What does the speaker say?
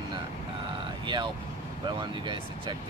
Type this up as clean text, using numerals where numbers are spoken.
Yelp, but I wanted you guys to check.